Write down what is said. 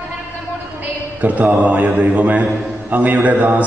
നമ്മോടുകൂടെ. കർത്താവായ ദൈവമേ, അങ്ങയുടെ ദാസ.